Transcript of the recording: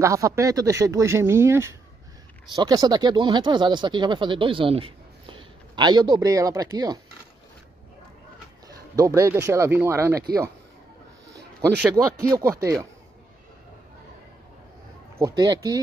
Garrafa PET, eu deixei duas geminhas. Só que essa daqui é do ano retrasado, essa aqui já vai fazer 2 anos. Aí eu dobrei ela pra aqui, ó. Dobrei e deixei ela vir no arame aqui, ó. Quando chegou aqui, eu cortei, ó. Cortei aqui.